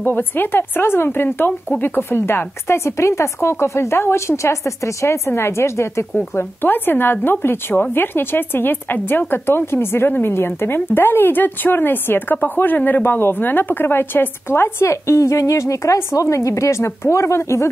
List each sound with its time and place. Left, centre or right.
0.0 s a woman's voice: left
6.3 s a woman's voice: left